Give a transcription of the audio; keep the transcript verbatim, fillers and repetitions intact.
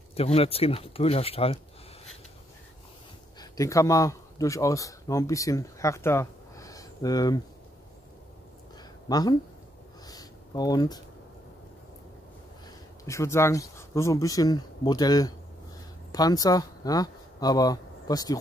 Der hundertzehner Böhlerstahl, den kann man durchaus noch ein bisschen härter ähm, machen. Und ich würde sagen, nur so ein bisschen Modell Panzer, ja, aber was die